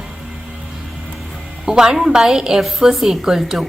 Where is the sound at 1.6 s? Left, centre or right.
Centre.